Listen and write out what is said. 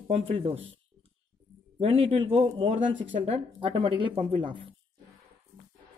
Pump will dose. When it will go more than 600, automatically pump will off.